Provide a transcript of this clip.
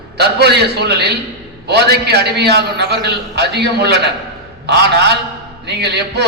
தற்போதைய சூழலில் போதைக்கு அடிமையாகும் நபர்கள் அதிகம் உள்ளனர். ஆனால் நீங்கள் எப்போது